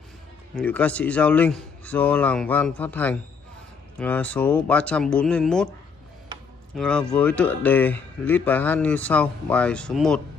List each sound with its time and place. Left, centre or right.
0.6 s speech: centre
6.7 s speech: centre